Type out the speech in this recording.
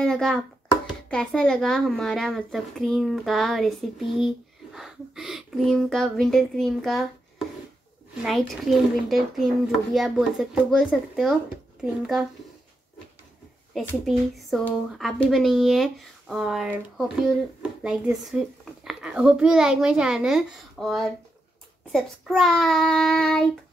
लगा, कैसा लगा हमारा मतलब क्रीम का रेसिपी, क्रीम का, विंटर क्रीम का, night cream, winter cream, जो भी आप बोल सकते हो क्रीम का रेसिपी। सो आप भी बनाइए और hope you like this, hope you like my channel और सब्सक्राइब।